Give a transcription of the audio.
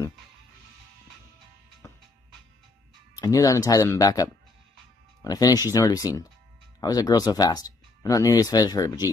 I kneel down and tie them back up. When I finish, she's nowhere to be seen. How is that girl so fast? I'm not nearly as fast as her, but gee.